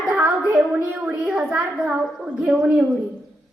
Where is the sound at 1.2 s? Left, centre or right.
Centre.